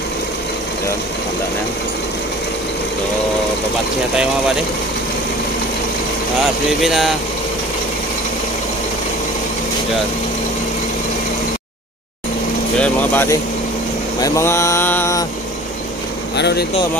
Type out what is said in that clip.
Yan, handa na yan. So, babatch na tayo mga buddy. Ah, 9 na. Yan. Yan mga buddy. May mga ano dito,